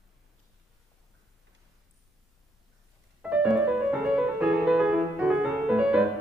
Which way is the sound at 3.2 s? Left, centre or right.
Centre.